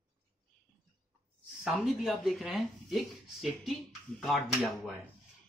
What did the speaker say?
सामने भी आप देख रहे हैं एक सेफ्टी गार्ड दिया हुआ है।